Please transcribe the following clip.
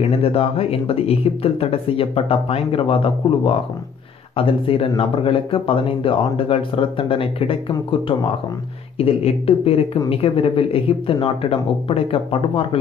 இணைந்ததாக என்பது எகிப்தில் தடை செய்யப்பட்ட பயங்கரவாத குழுவாகும். அதில் சேரும் நபர்களுக்கு 15 ஆண்டுகள் சிறை தண்டனை கிடைக்கும் குற்றமாகும். இதில் 8 பேருக்கு மிக விரைவில் எகிப்து நாட்டிடம் ஒப்படைக்கப்படுவார்கள்.